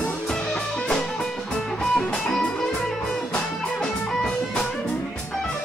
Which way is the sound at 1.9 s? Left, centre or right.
Centre.